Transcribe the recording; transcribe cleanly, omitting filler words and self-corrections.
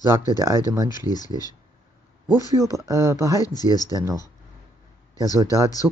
Sagte der alte Mann schließlich. Wofür behalten Sie es denn noch? Der Soldat zuckte.